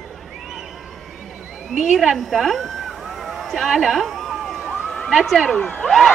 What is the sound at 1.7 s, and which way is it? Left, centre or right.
Speech, centre.